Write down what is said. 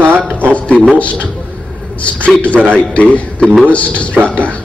Art of the most street variety, the lowest strata.